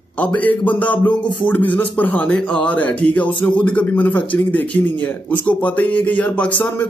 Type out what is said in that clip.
अब एक बंदा आप लोगों को फूड बिजनेस पढ़ाने आ रहा है, ठीक है, उसने खुद कभी मैन्युफैक्चरिंग देखी नहीं है, उसको पता ही नहीं है कि यार पाकिस्तान में।